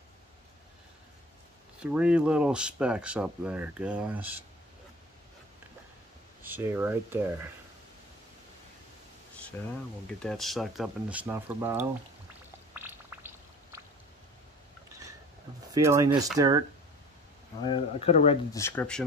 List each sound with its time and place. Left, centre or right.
1.8 s speech: centre
6.4 s speech: centre
9.6 s speech: centre
12.7 s a sound: centre
15.7 s speech: centre
17.6 s speech: centre
18.6 s speech: centre